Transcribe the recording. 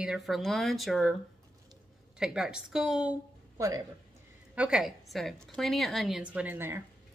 Either for lunch or take back to school, whatever. Okay, so plenty of onions went in there.